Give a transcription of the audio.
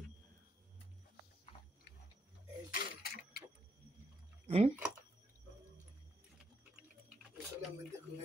Eso. ¿Mm? No solamente con.